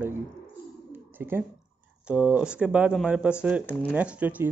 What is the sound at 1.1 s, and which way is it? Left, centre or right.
Speech, centre.